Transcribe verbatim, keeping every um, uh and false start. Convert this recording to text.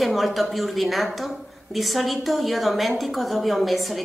È molto più ordinato. Di solito io dimentico dove ho messo le